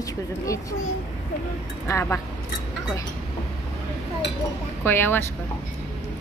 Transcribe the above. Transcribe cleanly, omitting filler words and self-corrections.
İç kuzum, iç. Aa bak. Koy. Koy, yavaş koy.